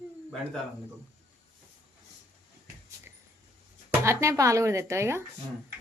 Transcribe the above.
బండి తాళం ఉంది. అట్నే పాలు కూడా తెస్తావు ఇక.